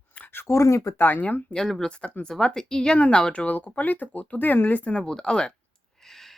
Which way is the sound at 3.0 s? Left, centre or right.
Left.